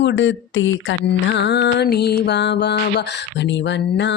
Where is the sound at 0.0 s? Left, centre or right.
Left.